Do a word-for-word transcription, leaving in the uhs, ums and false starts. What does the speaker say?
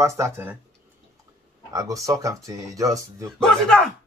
Start, eh? I go suck am till e just do. Go sit down.